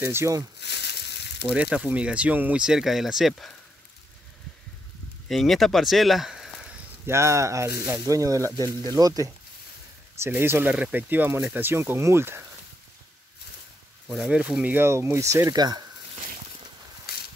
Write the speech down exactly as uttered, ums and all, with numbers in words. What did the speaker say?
Atención por esta fumigación muy cerca de la cepa. En esta parcela, ya al, al dueño de la, del, del lote se le hizo la respectiva amonestación con multa por haber fumigado muy cerca.